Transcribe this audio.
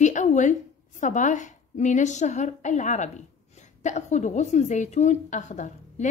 في أول صباح من الشهر العربي تأخذ غصن زيتون أخضر.